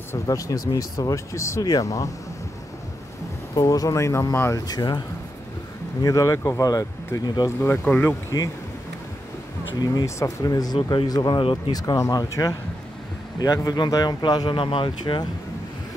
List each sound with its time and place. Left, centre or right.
0.3 s speech: left
1.6 s speech: left
3.5 s speech: left
4.6 s speech: left
6.0 s speech: left
7.4 s speech: left
7.8 s speech: centre
10.0 s speech: left
11.2 s speech: left
11.7 s speech: left